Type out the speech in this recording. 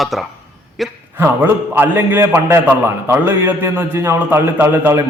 മാത്രം. അവള് അല്ലെങ്കിലേ പണ്ടേ തള്ളാണ്. തള്ളു വീരത്തി എന്ന് വെച്ച് കഴിഞ്ഞാൽ അവള് തള്ളി തള്ളി തള്ളി.